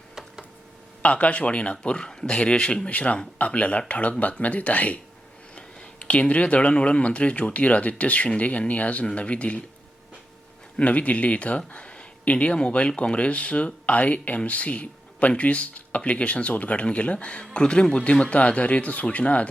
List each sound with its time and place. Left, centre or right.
1.0 s speech: left
10.8 s speech: left